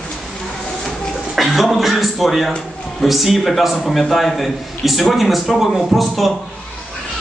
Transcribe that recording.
Відома дуже історія, ви всі її прекрасно пам'ятаєте. І сьогодні ми спробуємо просто.